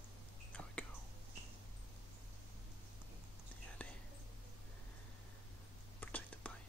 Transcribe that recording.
There we go. The Yeti. Protected by